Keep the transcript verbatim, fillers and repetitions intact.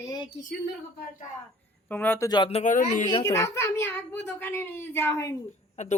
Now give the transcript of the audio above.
কি সুন্দর গোপালটা। তোমরা তো যত্ন করো, নিয়ে যাও। তো আমি আঁকবো, দোকানে নিয়ে যাওয়া হয়নি। আর।